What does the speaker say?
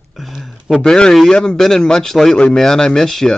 Well, Barry, you haven't been in much lately, man. I miss you.